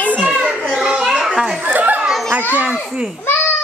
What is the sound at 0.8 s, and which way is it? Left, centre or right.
Children playing, centre.